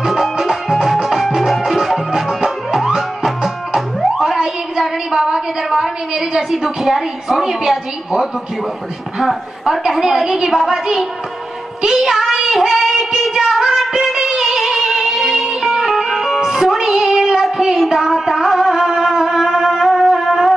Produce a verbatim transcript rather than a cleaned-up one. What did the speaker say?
और आई एक जाटनी बाबा के दरबार में मेरे जैसी दुखियारी, सुनिए पिया जी, बहुत दुखी बाबा। हाँ, और कहने लगी कि बाबा जी कि आई है कि जाटनी, सुनिए लखी दाता।